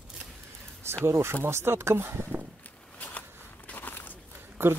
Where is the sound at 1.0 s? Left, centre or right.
Right.